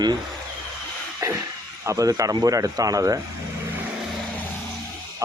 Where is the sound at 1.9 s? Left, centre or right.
Right.